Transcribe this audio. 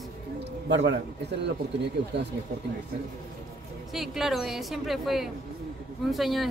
Bárbara, ¿esta era la oportunidad que buscabas en Sporting Cristal? Sí, claro, siempre fue un sueño.